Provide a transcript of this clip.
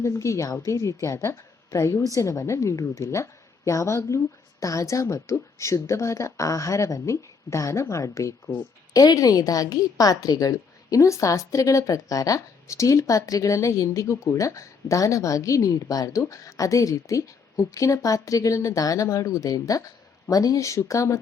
ನಮಗೆ ಯಾವುದೇ ರೀತಿಯಾದ ಪ್ರಯೋಜನವನ್ನು ನೀಡುವುದಿಲ್ಲ. ಯಾವಾಗಲೂ ತಾಜಾ ಮತ್ತು ಶುದ್ಧವಾದ ಆಹಾರವನ್ನೇ ದಾನ ಮಾಡಬೇಕು. ಎರಡನೆಯದಾಗಿ ಪಾತ್ರೆಗಳು. ಇನ್ನು ಶಾಸ್ತ್ರಗಳ ಪ್ರಕಾರ ಸ್ಟೀಲ್ ಪಾತ್ರೆಗಳನ್ನು ಎಂದಿಗೂ ಕೂಡ ದಾನವಾಗಿ ನೀಡಬಾರ್ದು. ಅದೇ ರೀತಿ ಉಕ್ಕಿನ ಪಾತ್ರೆಗಳನ್ನು ದಾನ ಮಾಡುವುದರಿಂದ ಮನೆಯ ಸುಖ.